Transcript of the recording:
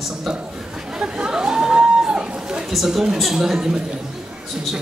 心得。其實都唔算得係啲乜嘢，純粹。